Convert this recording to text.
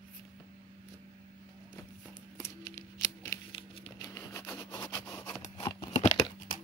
(no speech)